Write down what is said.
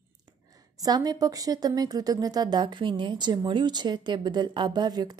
સામે પક્ષે તમે કૃતજ્ઞતા દાખવીને જે મળ્યું છે તે બદલ આભાર વ્યક્ત.